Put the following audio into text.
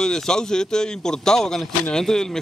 De sauce, este es importado acá en la esquina, este es el mejor.